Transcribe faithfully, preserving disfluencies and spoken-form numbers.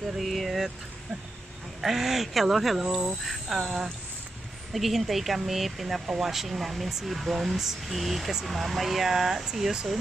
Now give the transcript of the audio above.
Street. Hello, hello. Ah, naghihintay kami, pinapawashing namin si Bronsky kasi mamaya, see you soon.